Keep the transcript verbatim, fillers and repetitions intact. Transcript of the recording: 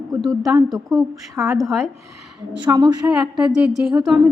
দুর্দান্ত, খুব স্বাদ হয়। সমস্যা একটা যে, যেহেতু আমি।